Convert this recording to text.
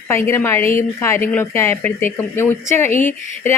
ഭയങ്കര മഴയും കാര്യങ്ങളൊക്കെ ആയപ്പോഴത്തേക്കും ഞാൻ ഈ.